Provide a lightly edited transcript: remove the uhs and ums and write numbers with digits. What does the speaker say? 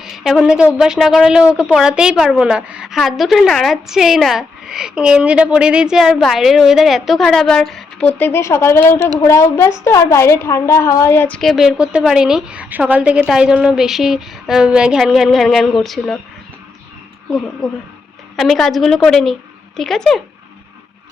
এখন থেকে অভ্যাস না করালে ওকে পড়াতেই পারবো না। হাত দুটো নাড়াচ্ছেই না। গেঞ্জিটা পরিয়ে দিয়েছি। আর বাইরের ওয়েদার এত খারাপ, আর প্রত্যেকদিন সকালবেলা উঠে ঘোরা অভ্যাস তো, আর বাইরে ঠান্ডা হাওয়ায় আজকে বের করতে পারিনি সকাল থেকে, তাই জন্য বেশি ঘ্যান ঘ্যান ঘ্যান ঘ্যান করছিল। ঘুমো ঘুমো, আমি কাজগুলো করে নিই, ঠিক আছে?